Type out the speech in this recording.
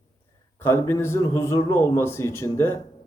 Kalbinizin huzurlu olması için de